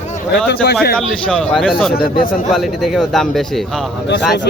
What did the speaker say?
ওটা হচ্ছে 4500। 4500 টাকা। বেসন কোয়ালিটি দেখে দাম বেশি। হ্যাঁ।